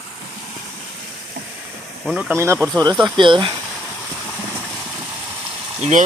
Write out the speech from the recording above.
Uno camina por sobre estas piedras y luego.